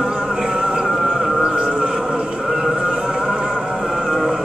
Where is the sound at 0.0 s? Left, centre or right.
Right.